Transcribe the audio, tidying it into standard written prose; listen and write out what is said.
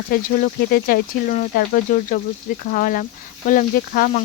মাছের ঝোলও খেতে চাইছিল না, তারপর জোর জবরদস্তি খাওয়ালাম, বললাম যে খা।